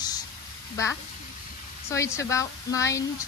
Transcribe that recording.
Bath. So it's about 9.